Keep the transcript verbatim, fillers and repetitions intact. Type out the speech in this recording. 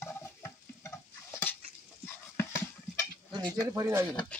તો નીચેથી ફરીને આવી.